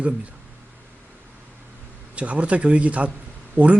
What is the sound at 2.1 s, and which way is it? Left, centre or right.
A man's voice, right.